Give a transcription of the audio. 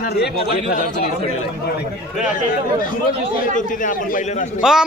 1000चं lead पडलेलं आहे. दिसून येत होते ते आपण पाहिलं.